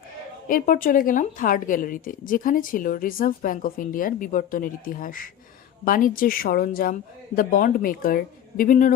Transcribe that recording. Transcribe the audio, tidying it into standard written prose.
এরপর চলে গেলাম থার্ড গ্যালারিতে, যেখানে ছিল reserve bank of ইন্ডিয়ার বিবর্তনের ইতিহাস, বাণিজ্যের সরঞ্জাম, the bond maker, বিভিন্ন।